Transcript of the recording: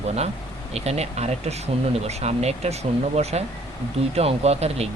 না, এখানে আরেকটা শূন্য নেব, সামনে একটা শূন্য বসায় দুইটা অঙ্ক আকারে লিখব।